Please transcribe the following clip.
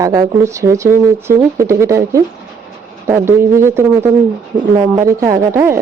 আগাগুলো ছেড়ে ছেড়ে নিচ্ছি আমি কেটে কেটে আর কি। তা 2 বিঘেতের মতন লম্বা রেখে আগাটা।